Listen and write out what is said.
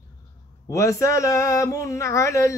وسلام على.